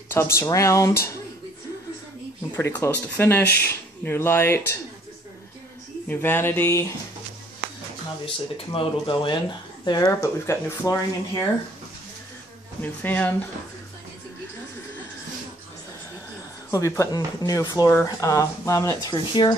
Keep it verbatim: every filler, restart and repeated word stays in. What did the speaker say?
Tub surround. I'm pretty close to finish. New light, new vanity. And obviously the commode will go in there, but we've got new flooring in here, new fan. We'll be putting new floor uh, laminate through here.